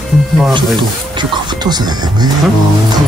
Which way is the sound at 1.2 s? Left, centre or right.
Centre.